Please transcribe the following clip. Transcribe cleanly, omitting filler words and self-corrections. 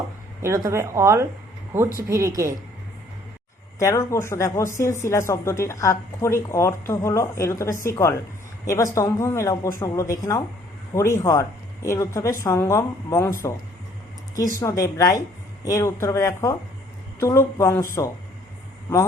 এর উত্তর হবে অল হুজভিরিকে। 13-র প্রশ্ন দেখো, সিলসিলা শব্দটির আক্ষরিক অর্থ হলো, এর উত্তর হবে শিকল। এবার স্তম্ভ মেলাও প্রশ্নগুলো দেখে নাও। হরিহর, এর উত্তর হবে সঙ্গম বংশ। কৃষ্ণদেব রায়, এর উত্তর হবে দেখো তুলুক বংশ।